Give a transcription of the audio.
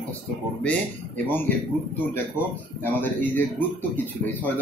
মুখস্থ করবে। এবং এর গুরুত্ব দেখো, আমাদের এই যে গুরুত্ব কি ছিল, এই 6।